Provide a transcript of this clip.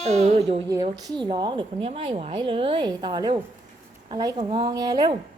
เออโยเยว่าขี้ร้องเด็กคนนี้ไม่ไหวเลย ต่อเร็ว อะไรก็งอแงเร็ว